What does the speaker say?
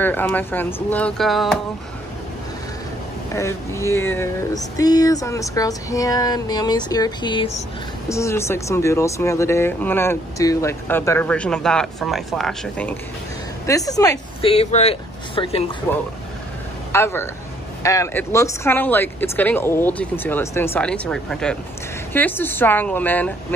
On my friend's logo. I've used these on this girl's hand, Naomi's earpiece. This is just like some doodles from the other day. I'm gonna do like a better version of that for my flash, I think. This is my favorite freaking quote ever. And it looks kind of like it's getting old. You can see all this thing, so I need to reprint it. Here's to strong woman.